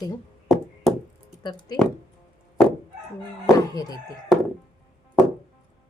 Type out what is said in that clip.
तर ते बाहेर येते.